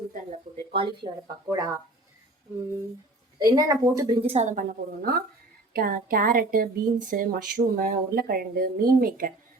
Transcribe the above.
தண்ணியில் போட்டு காலிஃப்ளவர் பக்கோடா. என்னென்ன போட்டு பிரிஞ்சி சாதம் பண்ண போகிறோம்னா, carrot, beans, mushroom, உருளைக்கிழங்கு, மீல் மேக்கர்.